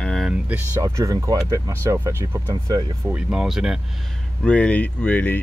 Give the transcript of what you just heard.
This I've driven quite a bit myself, actually, probably done 30 or 40 miles in it. Really, really